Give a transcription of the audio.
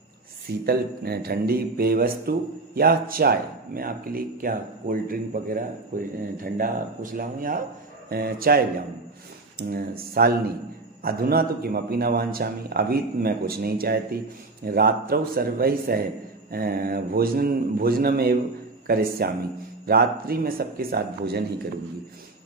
शीतल ठंडी पेय वस्तु या चाय, मैं आपके लिए क्या कोल्ड ड्रिंक वगैरह कोई ठंडा कुछ लाऊं या चाय लाऊं। शालिनी, अधुना तो किमपि न वाञ्छामि, अभी मैं कुछ नहीं चाहती। रात्रौ सर्वैः सह भोजनमेव करिष्यामि, रात्रि में सबके साथ भोजन ही करूंगी।